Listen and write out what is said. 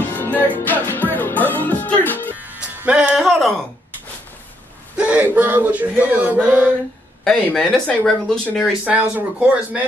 Man, hold on. Hey, bro, what you doing, bro? Hey, man, this ain't Revolutionary Sounds and Records, man.